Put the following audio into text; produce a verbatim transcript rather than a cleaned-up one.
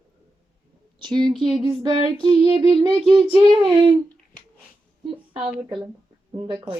Çünkü Edisberg'i yiyebilmek için. Al bakalım. Bunu da koy.